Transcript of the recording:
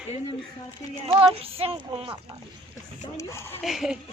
Bu bizim kuma.